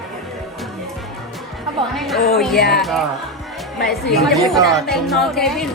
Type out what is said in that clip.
เขาบอกให้ โอ้ย ก็ หมายสีจะพูดเป็นน้องเควิน.